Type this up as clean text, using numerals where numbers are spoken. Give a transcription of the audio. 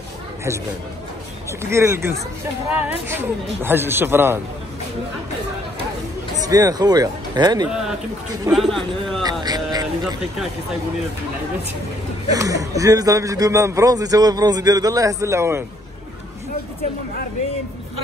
الحجبان شو كيدير الجلسة؟ شفران. الحج الشفران. سفيان خويا هاني. كما كتشوفوا معنا هنايا les Africains كيصايبوا لينا في اللعيبات. جينا زعما باش يدوي معاهم français، تا هو ال français ديالو الله يحسن العوان. تما معارفين.